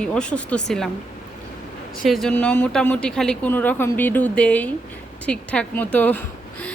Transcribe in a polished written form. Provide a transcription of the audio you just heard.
অসুস্থ ছিলাম, সেজন্য মোটামুটি খালি কোনো রকম ভিডিও দেই ঠিকঠাক মতো।